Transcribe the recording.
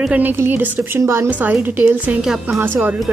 करने के लिए डिस्क्रिप्शन बार में सारी डिटेल्स हैं कि आप कहाँ से ऑर्डर कर।